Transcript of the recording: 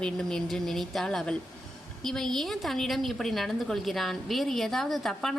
வேண்டும் என்று நினைத்தாள் அவள். இவன் ஏன் தன்னிடம் இப்படி நடந்து கொள்கிறான்? வேறு ஏதாவது தப்பான